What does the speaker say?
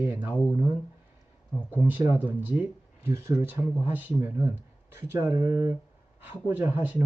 나오는 공시라든지 뉴스를 참고하시면은 투자를 하고자 하시는